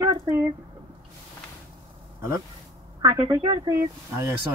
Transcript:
Your order, please. Hello? Hi, can I take your order, please? Yeah, sorry.